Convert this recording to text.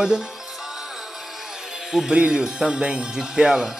O brilho também de tela.